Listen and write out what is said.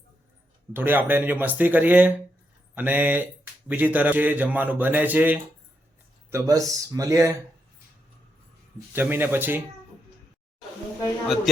થોડી આપણે એની જો મસ્તી કરીએ અને બીજી તરફ છે જમવાનું બને છે. તો બસ મળીએ જમીને પછી.